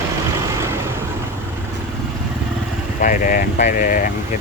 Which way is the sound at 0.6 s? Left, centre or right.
Centre.